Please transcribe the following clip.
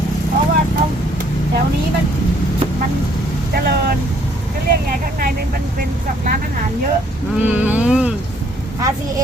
เพราะว่าต้องแถวนี้มันเจริญก็เรียกไงข้างในมันเป็นร้านอาหารเยอะ อืม RCA.